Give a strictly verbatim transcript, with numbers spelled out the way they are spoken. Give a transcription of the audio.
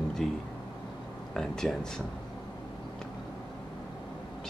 D and Jansen.